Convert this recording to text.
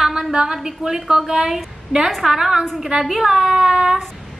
Aman banget di kulit kok guys. Dan sekarang langsung kita bilas.